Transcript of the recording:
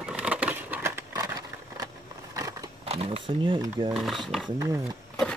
Nothing yet, you guys. Nothing yet.